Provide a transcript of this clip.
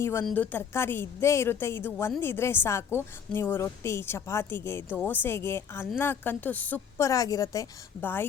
ಈ ಒಂದು ತರಕಾರಿ ಇದ್ದೇ ಇರುತ್ತೆ. ಇದು ಒಂದಿದ್ರೆ ಸಾಕು, ನೀವು ರೊಟ್ಟಿ, ಚಪಾತಿಗೆ, ದೋಸೆಗೆ, ಅನ್ನಕ್ಕಂತೂ ಸೂಪರಾಗಿರುತ್ತೆ. ಬಾಯಿ.